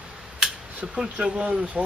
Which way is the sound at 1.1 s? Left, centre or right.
Right.